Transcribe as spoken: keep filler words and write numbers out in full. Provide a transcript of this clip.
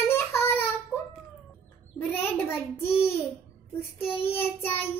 Bread Bhajji उसके लिए चाहिए।